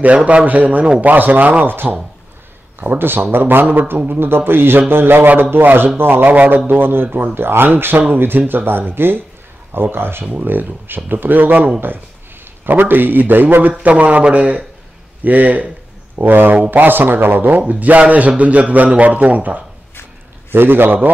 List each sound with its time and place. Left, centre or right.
0.0 s a man's voice: right
1.1 s a man's voice: right
3.0 s a man's voice: right
6.3 s a man's voice: right
6.7 s a man's voice: right
20.5 s speech: right